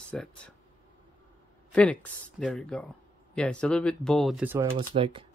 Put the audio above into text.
Set. Phoenix. There you go. Yeah, it's a little bit bold. That's why I was like,